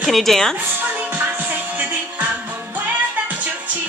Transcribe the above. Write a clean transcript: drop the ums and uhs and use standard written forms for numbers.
Can you dance?